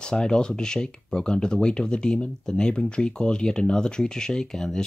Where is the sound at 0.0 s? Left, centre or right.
Centre.